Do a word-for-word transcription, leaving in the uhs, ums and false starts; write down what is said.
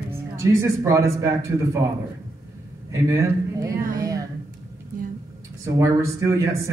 Jesus brought us back to the Father. Amen? Amen. Yeah. So while we're still yet